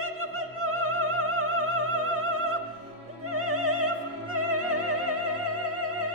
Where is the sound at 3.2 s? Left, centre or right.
Right.